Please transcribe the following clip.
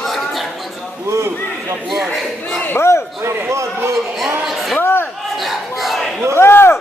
Blue. Blue. Blue. Blood. Blue. Blue.